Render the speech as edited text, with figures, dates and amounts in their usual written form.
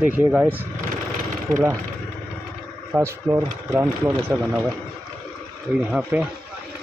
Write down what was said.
देखिए गाइस, पूरा first floor ground floor ऐसा बना हुआ है। तो यहाँ पे।